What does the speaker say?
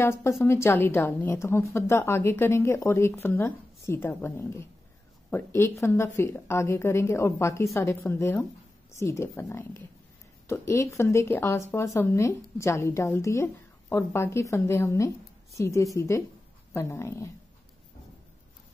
आसपास हमें जाली डालनी है तो हम फंदा आगे करेंगे और एक फंदा सीधा बनेंगे और एक फंदा फिर आगे करेंगे और बाकी सारे फंदे हम सीधे बनाएंगे। तो एक फंदे के आसपास हमने जाली डाल दी है और बाकी फंदे हमने सीधे सीधे बनाए हैं।